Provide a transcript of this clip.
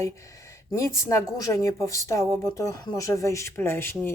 Nic na górze nie powstało, bo to może wejść pleśń.